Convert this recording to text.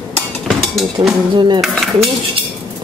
Вот он двумя ручками.